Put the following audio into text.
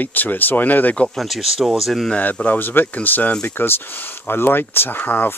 To it, so I know they've got plenty of stores in there, but I was a bit concerned because I like to have